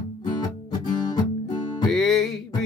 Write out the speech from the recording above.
Baby.